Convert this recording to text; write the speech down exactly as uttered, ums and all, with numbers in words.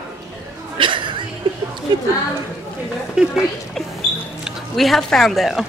We have found it.